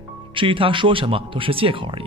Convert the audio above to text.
至于他说什么，都是借口而已。